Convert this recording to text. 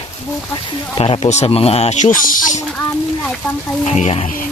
Para po sa mga shoes. Ayan.